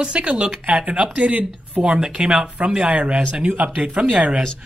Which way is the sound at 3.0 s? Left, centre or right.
Right.